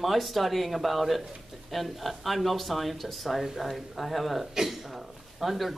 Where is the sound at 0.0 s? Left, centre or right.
Centre.